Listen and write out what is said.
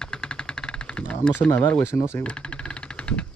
No, no sé nadar, güey, si no sé, güey.